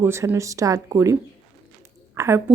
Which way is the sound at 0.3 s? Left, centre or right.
Right.